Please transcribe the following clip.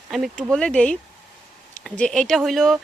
আমি একটু বলে দেই যে এটা হইলো।